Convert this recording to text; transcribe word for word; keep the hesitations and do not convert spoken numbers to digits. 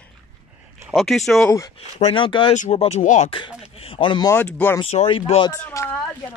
Okay, so right now, guys, we're about to walk on a mud, but I'm sorry, but.